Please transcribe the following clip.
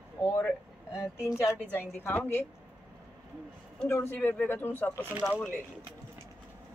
और तीन चार डिजाइन दिखाऊंगे, जो सी बेबे का जो सा पसंद आओ वो ले लियो।